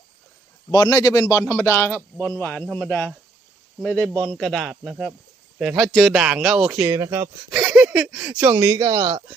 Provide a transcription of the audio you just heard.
บอลน่าจะเป็นบอลธรรมดาครับ บอลหวานธรรมดา ไม่ได้บอลกระดาษนะครับ แต่ถ้าเจอด่างก็โอเคนะครับ ช่วงนี้ก็